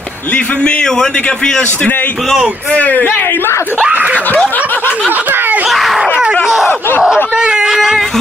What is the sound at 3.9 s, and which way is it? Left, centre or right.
Snicker, right.